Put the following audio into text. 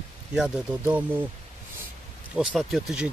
Jadę do domu. Ostatnio tydzień.